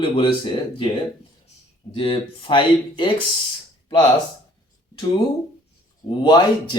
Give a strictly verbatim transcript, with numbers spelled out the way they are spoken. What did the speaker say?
বলেছে যে যে five x plus two y z।